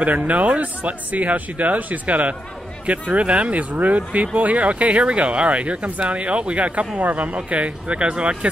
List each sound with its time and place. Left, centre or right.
0.0 s speech: right